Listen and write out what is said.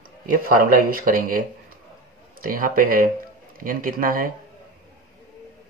ये formula use करेंगे। तो यहाँ पे है n कितना है?